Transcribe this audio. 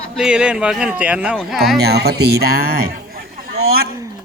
รีเล่นว่าเงินแสนเนา กองยาวก็ตีได้ หมด